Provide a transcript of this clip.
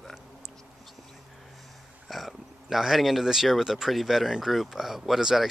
Now, heading into this year with a pretty veteran group, what does that